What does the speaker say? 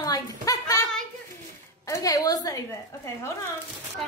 Like that. I like it. Okay, we'll save it. Okay, hold on.